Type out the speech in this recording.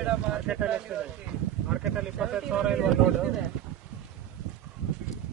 ಮಾರ್ಕೆಟಲ್ಲಿ ಎಷ್ಟಿದೆ? ಮಾರ್ಕೆಟಲ್ಲಿ 25,000 ಇಲ್ವಾ ಲೋಡು?